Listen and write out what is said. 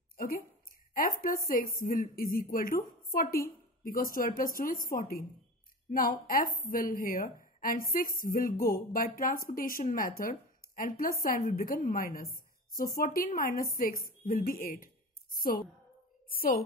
Okay, F plus 6 is equal to 14 because 12 plus 2 is 14. Now F will here and 6 will go by transmutation method and plus sign will become minus. So 14 minus 6 will be 8. So